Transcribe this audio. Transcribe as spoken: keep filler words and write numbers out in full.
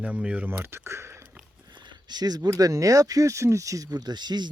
İnanmıyorum artık. Siz burada ne yapıyorsunuz siz burada? Siz